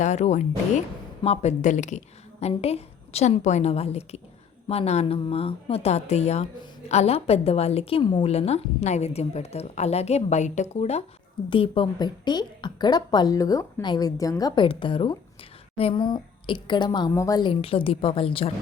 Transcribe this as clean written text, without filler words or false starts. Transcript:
అంటే మా పెద్దలకి, అంటే చనిపోయిన వాళ్ళకి, మా నాన్నమ్మ, మా తాతయ్య, అలా పెద్దవాళ్ళకి మూలన నైవేద్యం పెడతారు. అలాగే బయట కూడా దీపం పెట్టి అక్కడ పళ్ళు నైవేద్యంగా పెడతారు. మేము ఇక్కడ మా అమ్మ వాళ్ళ ఇంట్లో దీపావళి.